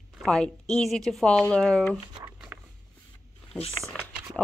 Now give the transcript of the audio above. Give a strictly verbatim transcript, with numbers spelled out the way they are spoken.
Quite easy to follow. It's